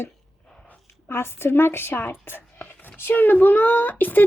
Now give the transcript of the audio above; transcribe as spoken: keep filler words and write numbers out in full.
Bastırmak şart. Şimdi bunu istediğiniz